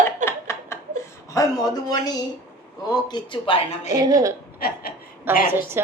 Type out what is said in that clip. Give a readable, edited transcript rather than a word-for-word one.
হয় মধুবনী, ও কিচ্ছু পায় না মেয়েটা। আচ্ছা।